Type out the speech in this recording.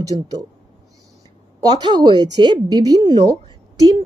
পর্যন্ত। কথা হয়েছে বিভিন্ন টিম।